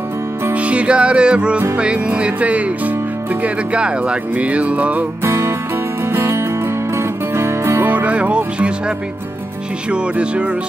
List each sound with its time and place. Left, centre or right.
0.6 s music: centre
1.8 s speech: centre
5.2 s music: right
7.9 s music: centre